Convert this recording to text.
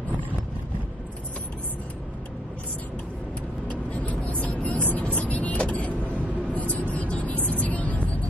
突然ですが、明日生放送教室に遊びに行って校長教頭に卒業の報告。